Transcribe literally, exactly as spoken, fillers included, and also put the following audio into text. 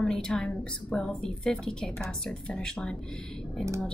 Many times will the fifty K pass through the finish line? And we'll